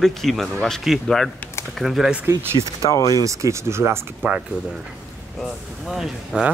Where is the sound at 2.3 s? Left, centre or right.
Right.